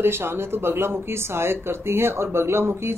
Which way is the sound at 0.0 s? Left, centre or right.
Right.